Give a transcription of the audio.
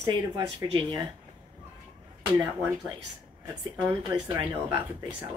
State of West Virginia, in that one place. That's the only place that I know about that they sell.